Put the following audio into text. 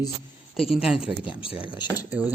Biz tek internet paketi yapmıştık arkadaşlar. O yüzden